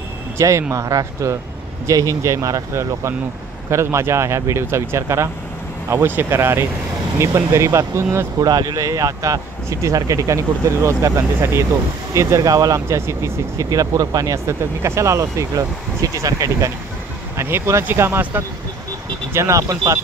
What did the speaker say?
जय महाराष्ट्र, जय हिंद, जय महाराष्ट्र. लोकांनो, खरंच माझ्या ह्या व्हिडिओचा विचार करा, अवश्य करा. अरे मी पण गरिबातूनच पुढं आलेलो आहे. आता सिटीसारख्या ठिकाणी कुठेतरी रोजगार धंद्यासाठी येतो. ते जर गावाला आमच्या शेतीला पूरक पाणी असतं तर मी कशाला आलो असतो इकडं सिटीसारख्या ठिकाणी. आणि हे कोणाची कामं असतात? ज्यांना आपण पाच.